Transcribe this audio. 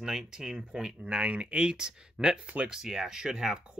19.98. Netflix, yeah, should have